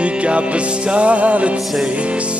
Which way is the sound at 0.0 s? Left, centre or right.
Right.